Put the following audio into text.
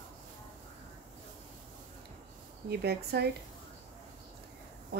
ये back side.